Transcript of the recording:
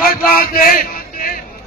Lazım.